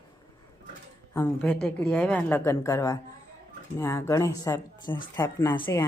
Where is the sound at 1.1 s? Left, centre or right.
Centre.